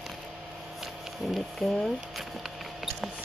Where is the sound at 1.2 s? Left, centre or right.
Centre.